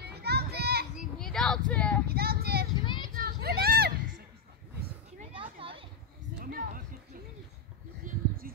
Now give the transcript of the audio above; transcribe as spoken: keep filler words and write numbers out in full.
Yedi altı. Yedi altı. Yedi altı. Kimin? Yedi altı abi. Tamam, fark etmez. Siz